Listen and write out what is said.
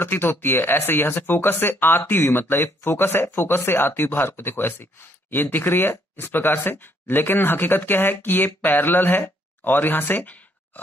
प्रतीत होती है ऐसे, यहाँ से फोकस से आती हुई, मतलब ये फोकस है, फोकस से आती हुई बाहर को देखो ऐसे ये दिख रही है इस प्रकार से, लेकिन हकीकत क्या है कि ये पैरेलल है और यहाँ से।